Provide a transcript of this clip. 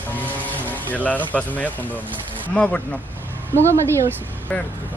எல்லாரும் பசுமையாக கொண்டு வரணும். அம்மாபட்டினம். முகமது யூசுப். எடுத்திருக்கோம்.